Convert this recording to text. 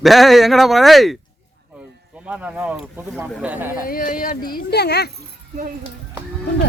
டேய், எங்கடா போற? டேய். குமார் புது மாப்பிள்ளை.